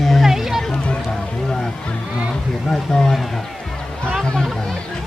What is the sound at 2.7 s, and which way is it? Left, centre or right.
Speech, centre.